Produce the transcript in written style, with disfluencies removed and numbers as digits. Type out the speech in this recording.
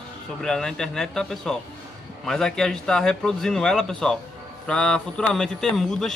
Sobre ela na internet, tá, pessoal? Mas aqui a gente está reproduzindo ela, pessoal, para futuramente ter mudas.